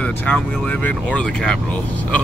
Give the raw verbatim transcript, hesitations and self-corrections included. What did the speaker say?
The town we live in or the capital. So.